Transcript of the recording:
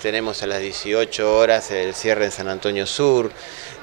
Tenemos a las 18 horas el cierre en San Antonio Sur.